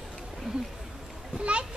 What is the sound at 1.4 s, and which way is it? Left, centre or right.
Children playing, right.